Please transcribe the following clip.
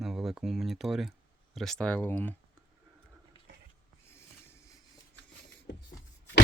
На великому моніторі рестайловому.